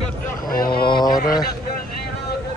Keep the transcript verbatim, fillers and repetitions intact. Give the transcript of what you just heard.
और।